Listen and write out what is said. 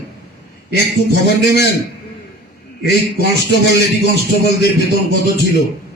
একটু খবর নেবেন, এই কনস্টেবল, লেডি কনস্টেবলদের বেতন কত ছিল?